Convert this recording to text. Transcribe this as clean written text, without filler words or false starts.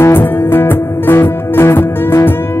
(no speech)